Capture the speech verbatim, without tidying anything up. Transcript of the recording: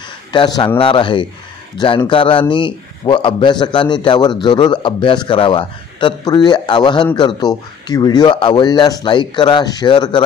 त्या सांगणार आहे. जाणकारांनी व अभ्यासकांनी त्यावर जरूर अभ्यास करावा. तत्पूर्वी आवाहन करतो की व्हिडिओ आवडल्यास लाईक करा, शेअर करा.